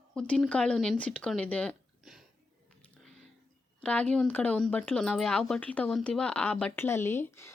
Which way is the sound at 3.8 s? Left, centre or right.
Centre.